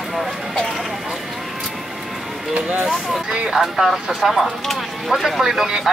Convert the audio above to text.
Antar sesama untuk melindungi.